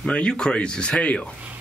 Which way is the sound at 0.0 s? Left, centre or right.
Left.